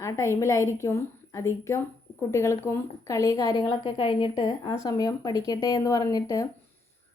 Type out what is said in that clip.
ആ ടൈമിലായിരിക്കും അധികം കുട്ടികൾക്കും കളി കാര്യങ്ങളൊക്കെ കഴിഞ്ഞിട്ട് ആ സമയം പഠിക്കട്ടെ എന്ന് പറഞ്ഞിട്ട്.